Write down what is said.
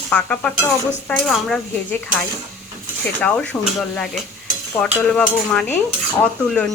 পাকা পাকা অবস্থায়ও আমরা ভেজে খাই, সেটাও সুন্দর লাগে। পটলবাবু মানেই অতুলনীয়।